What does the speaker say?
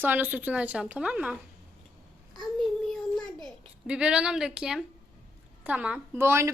Sonra sütünü açalım, tamam mı? Ama milyona dök. Biberona mı dökeyim? Tamam. Bu oyunu.